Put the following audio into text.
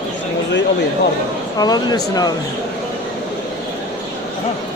Mozayı alayım pardon. Alabilirsin abi.